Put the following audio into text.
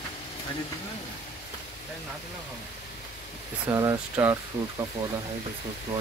ये सारा star fruit का पौधा है जिसको।